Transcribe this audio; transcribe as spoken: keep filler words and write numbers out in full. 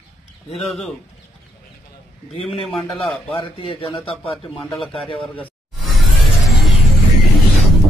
ఈరోజు భీమిని మండల భారతీయ జనతా పార్టీ మండల కార్యవర్గ.